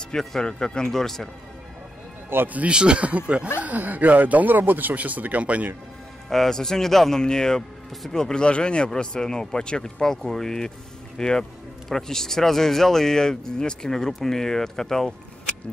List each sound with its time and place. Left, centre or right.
0.1 s speech: centre
2.2 s speech: right
2.7 s speech: centre
6.3 s speech: centre